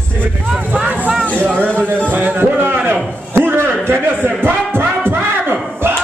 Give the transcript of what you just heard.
Hold on now. Good work. Can you say pam, pam, pam?